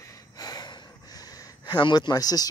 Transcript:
I'm with my sister.